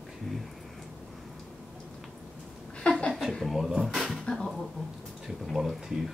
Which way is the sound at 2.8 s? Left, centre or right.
Centre.